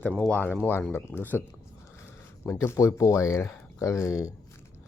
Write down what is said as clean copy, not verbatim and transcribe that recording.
แต่เมื่อวานแล้วเมื่อวานแบบรู้สึก เหมือนจะป่วยๆนะก็เลย